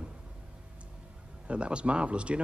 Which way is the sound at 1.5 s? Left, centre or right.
Right.